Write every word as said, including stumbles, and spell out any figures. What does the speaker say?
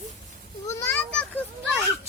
Bunlar da kıskanç.